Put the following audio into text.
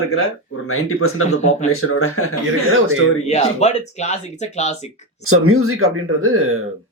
இருக்கிற ஒரு 90% of the பாப்புலேஷனோட இருக்கிற ஒரு story. Yeah, but it's classic. It's a classic. So music அப்படின்றது.